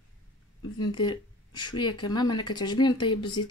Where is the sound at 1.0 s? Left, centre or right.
Centre.